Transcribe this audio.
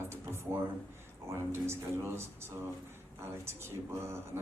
Have to perform or when I'm doing schedules. So I like to keep a